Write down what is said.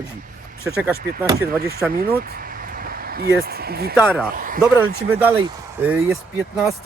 Przeczekasz 15-20 minut i jest gitara. Dobra, lecimy dalej. Jest 15.